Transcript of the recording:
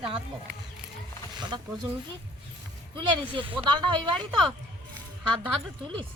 রাঁধবো। কটা কচুমুখি তুলে নিছি, কোদালটা ওই বাড়ি তো হাত ধাতে তুলিস।